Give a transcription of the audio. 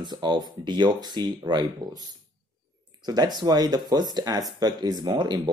Of deoxyribose. So that's why the first aspect is more important.